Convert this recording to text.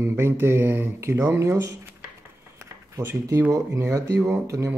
20 kiloohmios, positivo y negativo.